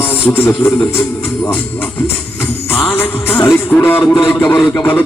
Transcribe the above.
കളിക്കൂടാരത്തിലേക്ക് അവർ.